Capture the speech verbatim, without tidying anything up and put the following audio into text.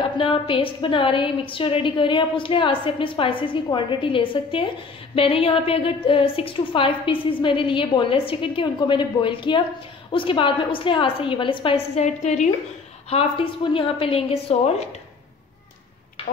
अपना पेस्ट बना रहे हैं, मिक्सचर रेडी कर रहे हैं, आप उस लिहाज से अपने स्पाइसेस की क्वांटिटी ले सकते हैं। मैंने यहाँ पे अगर six to five pieces मैंने लिए बोनलेस चिकन के, उनको मैंने बॉईल किया, उसके बाद मैं उस लिहाज से ये वाले स्पाइसेस ऐड कर रही हूँ। हाफ टी स्पून यहाँ पे लेंगे सॉल्ट।